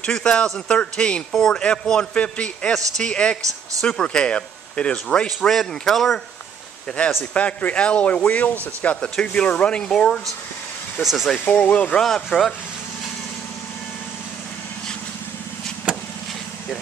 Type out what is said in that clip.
2013 Ford F-150 STX SuperCab. It is race red in color. It has the factory alloy wheels. It's got the tubular running boards. This is a four-wheel drive truck. It